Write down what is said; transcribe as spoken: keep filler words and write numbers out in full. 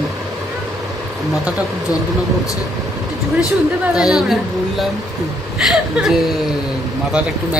মাথাটা খুব যন্ত্রণা করছে, জোরে শুনতে পাবে না। তাই আমি বললাম যে মাথাটা একটু।